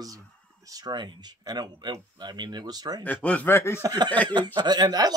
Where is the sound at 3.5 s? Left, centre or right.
Left.